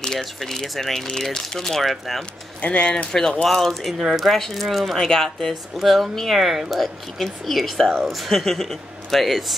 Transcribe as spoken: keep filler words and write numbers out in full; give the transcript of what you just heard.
Ideas for these, and I needed some more of them. And then for the walls in the regression room, I got this little mirror. Look, you can see yourselves. But it's